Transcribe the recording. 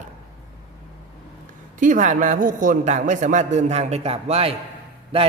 ที่ผ่านมาผู้คนต่างไม่สามารถเดินทางไปกราบไหว้ ได้